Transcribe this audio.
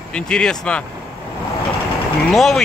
Интересно, новый.